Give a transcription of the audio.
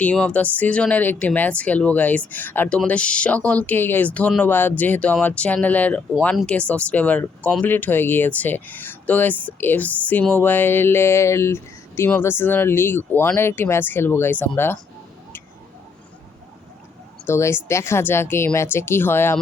Team of the সিজনের একটি match খেলবো গাইস। আর তোমাদের সকলকে গাইস ধন্যবাদ, যেহেতু আমার চ্যানেলের 1K subscriber complete হয়ে গিয়েছে। তো গাইস, এফসি মোবাইলের team of the সিজনের লিগ ওয়ানের একটি ম্যাচ খেলবো গাইস আমরা। তো গাইস, দেখা যাক এই ম্যাচে কি হয়।